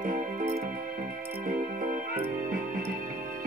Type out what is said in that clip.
(no speech)